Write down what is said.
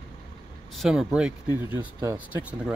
Summer break, these are just sticks in the ground.